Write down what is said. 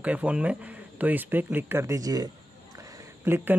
के फ़ोन में, तो इस पर क्लिक कर दीजिए। क्लिक करने।